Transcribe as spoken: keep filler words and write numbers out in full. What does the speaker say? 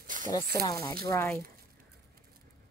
Gotta sit on when I drive.